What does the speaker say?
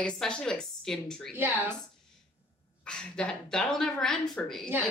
Especially like skin treatments. Yeah. That'll never end for me. Yeah.